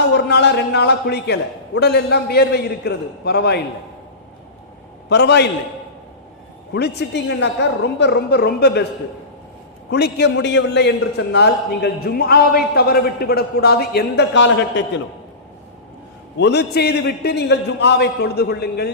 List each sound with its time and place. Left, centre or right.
0.0 s a man's voice: left
5.0 s a man's voice: left
6.7 s a man's voice: left
9.9 s a man's voice: left
16.4 s a man's voice: left